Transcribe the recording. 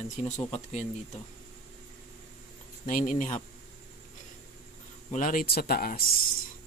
Sinusukat ko yan dito. 9.5. Mula rito sa taas.